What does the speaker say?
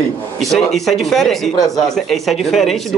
Isso é diferente. Isso é diferente.